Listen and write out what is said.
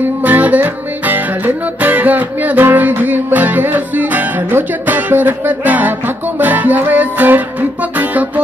Encima de mí, dale, no tengas miedo y dime que sí. La noche está perfecta pa' comerte a besos y poquito a poco.